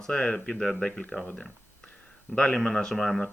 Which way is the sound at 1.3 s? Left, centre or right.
Centre.